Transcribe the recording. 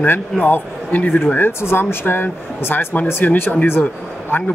Komponenten auch individuell zusammenstellen. Das heißt, man ist hier nicht an diese